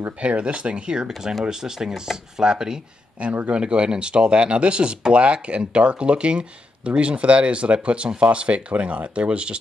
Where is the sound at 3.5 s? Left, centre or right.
Right.